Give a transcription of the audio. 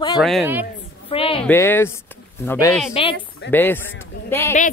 Friend. Friend. Best. No best. Best. Best. Best.